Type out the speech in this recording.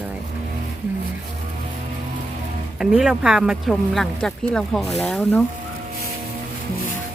อันนี้เราพามาชมหลังจากที่เราห่อแล้วเนาะ